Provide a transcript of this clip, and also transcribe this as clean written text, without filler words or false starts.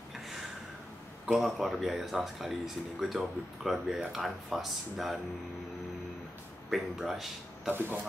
Gue nggak keluar biaya sama sekali di sini. Gue cuma keluar biaya kanvas dan paintbrush, tapi gue.